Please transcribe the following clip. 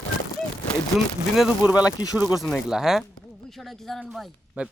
এই দিনে দুপুর বেলা কি শুরু করছেন এগুলা? হ্যাঁ, বিষয়টা কি জানেন ভাই? ভাই।